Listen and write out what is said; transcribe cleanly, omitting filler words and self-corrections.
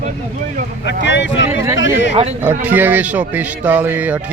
2845.